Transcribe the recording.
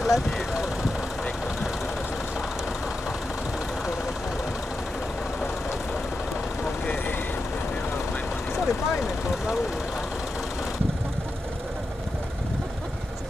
Okei. Se oli paimenkoon, mä luulen.